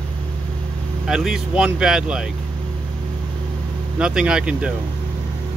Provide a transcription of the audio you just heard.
At least one bad leg. Nothing I can do.